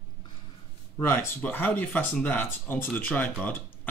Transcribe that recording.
Right, so but how do you fasten that onto the tripod?